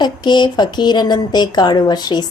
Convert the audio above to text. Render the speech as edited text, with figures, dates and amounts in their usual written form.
ನೋಟಕ್ಕೆ ಫಕೀರನಂತೆ ಕಾಣುವ ಶ್ರೀ.